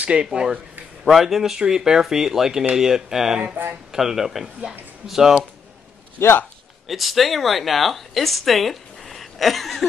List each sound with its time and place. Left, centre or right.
0.0 s speech: right
1.0 s speech: centre
6.1 s a man's voice: left
6.9 s a woman's voice: centre